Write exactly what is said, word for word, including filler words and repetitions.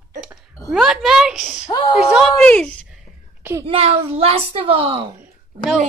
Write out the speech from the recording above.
Run, Max! There's zombies! Okay. Now, last of all. No.